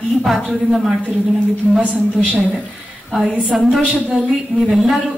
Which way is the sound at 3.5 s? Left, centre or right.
Centre.